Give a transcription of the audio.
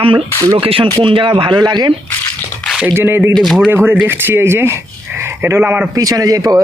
Location কোন জায়গায় ভালো লাগে, এই জন্য এদিক দিয়ে ঘুরে ঘুরে দেখছি। এই যে এটা হলো আমার পিছনে যে।